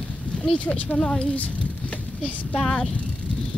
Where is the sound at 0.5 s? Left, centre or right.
Left.